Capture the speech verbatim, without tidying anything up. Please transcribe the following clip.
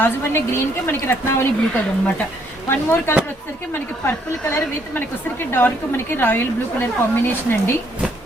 గాజువన్నె green కి మనకి రత్నావళి బ్లూ కలర్ అనమాట. One more colour వచ్చేసరికి మనకి purple colour with మనకి వచ్చేసరికి డార్క్ మనకి royal blue colour combination అండి.